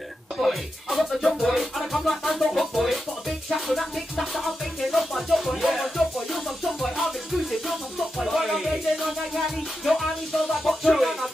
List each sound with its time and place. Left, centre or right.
0.4 s music: centre
8.2 s music: centre